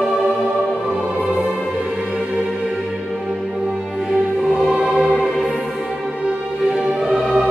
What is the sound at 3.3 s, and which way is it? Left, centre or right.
Music, centre.